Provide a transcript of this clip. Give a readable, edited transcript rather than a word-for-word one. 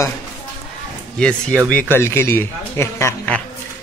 Yes, ये अभी कल के लिए.